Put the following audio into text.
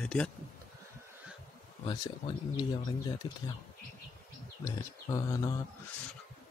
Thời tiết và sẽ có những video đánh giá tiếp theo để cho nó.